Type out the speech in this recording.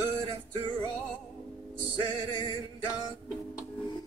But after all said and done,